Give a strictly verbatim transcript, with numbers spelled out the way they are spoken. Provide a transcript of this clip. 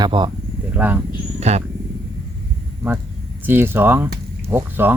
ครับพ่อ เลขล่าง ครับ มาสี่สองหกสอง